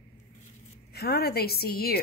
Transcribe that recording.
How do they see you?